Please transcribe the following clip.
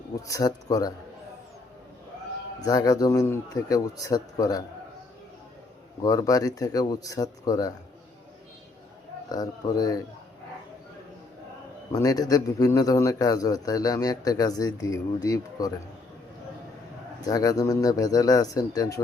উচ্ছেদ করা, জায়গা জমিন থেকে উচ্ছেদ করা, ঘর বাড়ি থেকে উচ্ছেদ করা, তারপরে মানে এটাতে বিভিন্ন ধরনের কাজ হয়। তাইলে আমি একটা কাজেই দিই, উডি করেন। জায়গা জমিন নিয়ে ভেজালে আছেন, টেনশন।